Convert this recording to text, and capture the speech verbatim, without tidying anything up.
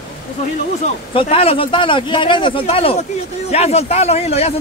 Eso, Gilo, uso. Soltalo, soltalo, aquí ya viene, soltalo. Ya soltalo, Gilo, ya soltalo.